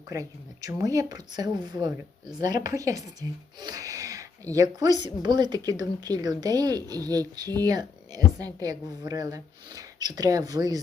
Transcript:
Україну. Чому я про це говорю? Зараз пояснюю. Якось були такі думки людей, які, знаєте, як говорили, що треба.